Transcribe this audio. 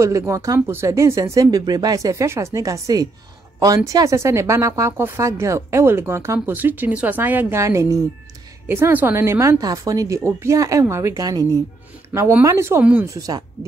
Legon Campus ɛde nsɛnsɛm bebree bae sɛ Afia Schwarzenegger se ɔnte asɛ sɛ ne ba no akɔ akɔfa girl ɛwɔ Legon Campus titiri ni so ɔsan yɛ Ghanani. Ɛsiane sɛ ɔno ne mma ntaafoɔ no deɛ, obiara ɛnware Ghanani na wɔn mma no sɛ ɔmo nsusa.